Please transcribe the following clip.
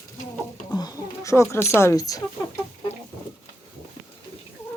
О, що, красавець?